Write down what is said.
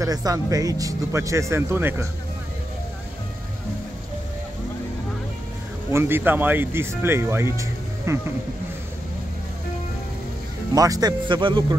Interesant pe aici, după ce se întunecă. Un ditamai display-ul aici. Mă aștept să văd lucruri.